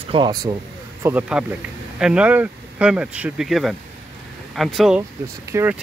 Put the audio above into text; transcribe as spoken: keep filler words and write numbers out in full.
Castle for the public, and no permits should be given until the security.